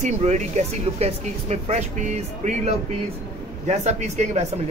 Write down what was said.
Embroidery कैसी look है इसकी, इसमें fresh piece, pre love piece, जैसा पीस कहेंगे वैसा मिलेगा।